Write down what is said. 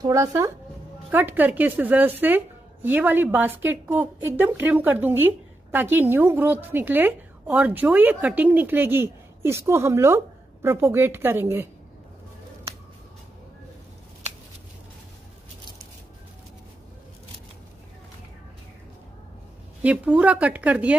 थोड़ा सा कट करके सिजर्स से ये वाली बास्केट को एकदम ट्रिम कर दूंगी ताकि न्यू ग्रोथ निकले और जो ये कटिंग निकलेगी इसको हम लोग प्रोपोगेट करेंगे। ये पूरा कट कर दिया।